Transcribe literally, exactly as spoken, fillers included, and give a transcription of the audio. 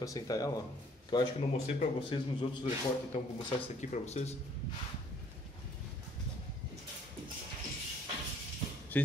Pra sentar ela, ó. Que eu acho que não mostrei pra vocês nos outros recortes, então vou mostrar isso aqui pra vocês. Vocês